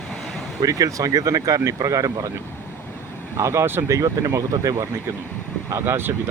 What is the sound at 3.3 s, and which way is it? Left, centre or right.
Speech, right.